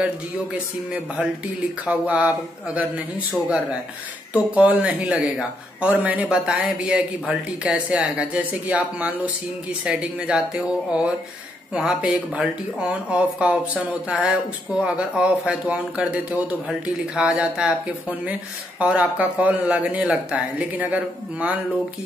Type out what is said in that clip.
जियो के सिम में वोल्टी लिखा हुआ आप अगर नहीं शो कर रहा है तो कॉल नहीं लगेगा। और मैंने बताया भी है कि वोल्टी कैसे आएगा। जैसे कि आप मान लो सिम की सेटिंग में जाते हो और वहाँ पे एक VoLTE on off का ऑप्शन होता है, उसको अगर ऑफ है तो ऑन कर देते हो तो वोल्टी लिखा आ जाता है आपके फ़ोन में और आपका कॉल लगने लगता है। लेकिन अगर मान लो कि